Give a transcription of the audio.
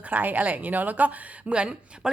ใครอะไรอย่างนี้เนาะแล้วก็เหมือน